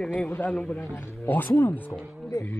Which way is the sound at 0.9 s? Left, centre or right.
Left.